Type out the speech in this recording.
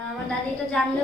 আমার দাদি তো জানলেও।